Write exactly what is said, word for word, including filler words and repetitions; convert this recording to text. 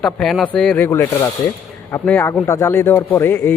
একটা ফ্যান আছে, রেগুলেটর আছে। আপনি আগুনটা জ্বালিয়ে দেওয়ার পরে এই।